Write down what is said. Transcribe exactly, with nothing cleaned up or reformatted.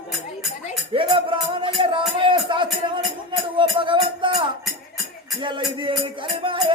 పేద బ్రాహ్మణయ్య రామయ్య శాస్త్రి అనుకున్నాడు, ఓ భగవంతా, ఇలా ఇది ఏమి కలిమాయ.